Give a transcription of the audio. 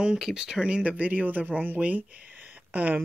Phone keeps turning the video the wrong way.